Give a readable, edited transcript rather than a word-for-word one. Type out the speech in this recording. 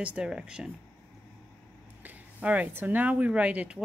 This direction. All right, so now we write it.